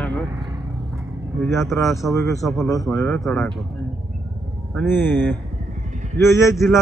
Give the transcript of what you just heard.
यो यात्रा सबैको सफल होस् भनेर चढाएको। अनि यो यही जिल्ला।